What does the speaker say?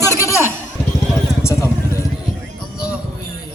എടുക്കട്ടെ. പടച്ച തമ്പുരാനെ. അല്ലാഹുവേ.